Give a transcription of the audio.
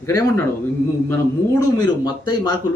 ఇక్కడ ఏమంటున్నాడు? మన మూడు మీరు మత్తయి, మార్కు,